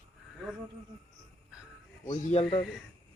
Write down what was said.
ওই রিয়ালটা।